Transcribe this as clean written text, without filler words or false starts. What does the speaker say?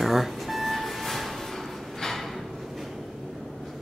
Are.